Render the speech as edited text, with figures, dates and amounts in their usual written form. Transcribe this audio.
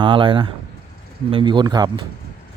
อะไรนะ ไม่มีคนขับ